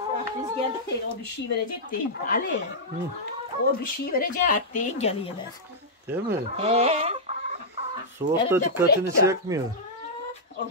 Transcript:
Bak biz geldik değil, o bir şey verecek değil. Ali. Hı. O bir şey verecek değil geliyorlar. Değil mi? He. Soğukta dikkatini çekmiyor.